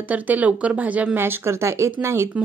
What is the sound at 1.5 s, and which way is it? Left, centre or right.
Speech, right.